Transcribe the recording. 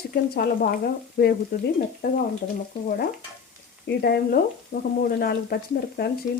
Chicken చాలా బాగా వేగుతుంది, మెత్తగా ఉంటుంది ముక్క కూడా. ఈ టైంలో ఒక 3-4 పచ్చిమిరపకాయలు చీలి.